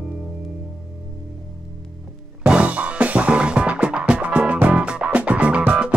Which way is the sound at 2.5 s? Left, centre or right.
Right.